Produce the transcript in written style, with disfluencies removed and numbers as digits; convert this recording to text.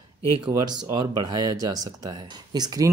एक वर्ष और बढ़ाया जा सकता है। स्क्रीन।